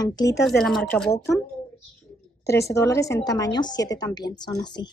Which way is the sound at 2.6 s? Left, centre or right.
Centre.